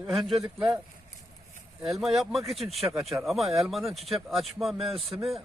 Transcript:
Öncelikle elma yapmak için çiçek açar ama elmanın çiçek açma mevsimi